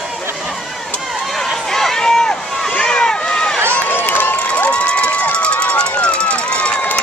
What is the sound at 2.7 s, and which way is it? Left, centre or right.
Boat, centre.